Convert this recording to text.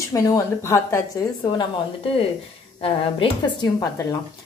Menu வந்து பார்த்தாச்சு. So நம்ம வந்துட்டு பிரேக்ஃபாஸ்ட்டையும் பார்த்துடலாம்.